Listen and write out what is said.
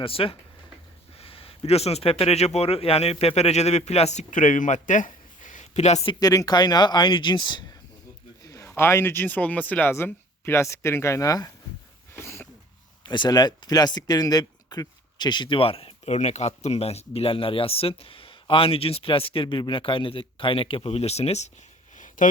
Biliyorsunuz PPRC boru, yani PPRC'de bir plastik türevi madde. Plastiklerin kaynağı aynı cins olması lazım. Plastiklerin kaynağı. Mesela plastiklerin de 40 çeşidi var. Örnek attım ben, bilenler yazsın. Aynı cins plastikleri birbirine kaynak yapabilirsiniz. Tabii.